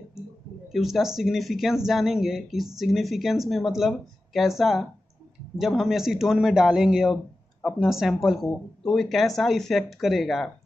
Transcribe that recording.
कि उसका सिग्निफिकेंस जानेंगे कि सिग्निफिकेंस में मतलब कैसा, जब हम एसीटोन में डालेंगे अब अपना सैंपल को तो ये कैसा इफेक्ट करेगा।